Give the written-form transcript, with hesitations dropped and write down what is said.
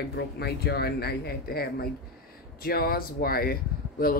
I broke my jaw and I had to have my jaws wired. Well,